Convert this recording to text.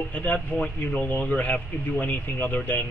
At that point, you no longer have to do anything other than